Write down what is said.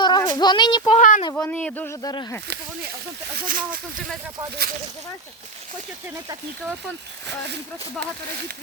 Дорогі. Вони не погані, вони дуже дорогі. Типу вони з одного сантиметра падають і розбиваються. Хоча це не так, мій телефон, він просто багато разів.